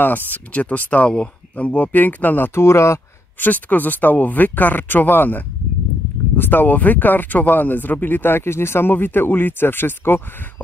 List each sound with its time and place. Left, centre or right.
0.0 s speech: left
2.5 s speech: left
3.3 s speech: left